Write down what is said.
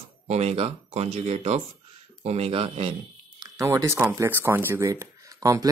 Omega conjugate of omega n. Now what is complex conjugate? Complex